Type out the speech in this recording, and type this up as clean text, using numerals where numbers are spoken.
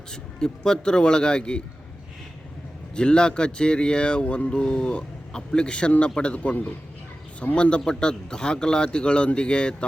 20ರ ಒಳಗಾಗಿ ಜಿಲ್ಲಾ ಕಚೇರಿಯ ಒಂದು ಅಪ್ಲಿಕೇಶನ್ನ ಪಡೆದುಕೊಂಡು ಸಂಬಂಧಪಟ್ಟ ದಾಖಲಾತಿಗಳೊಂದಿಗೆ.